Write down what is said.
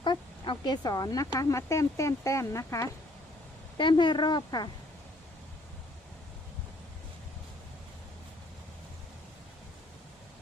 ก็เอาเกสรนะคะ มาแต้มแต้มแต้มนะคะ แต้มให้รอบค่ะ